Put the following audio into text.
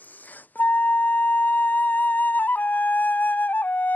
(no speech)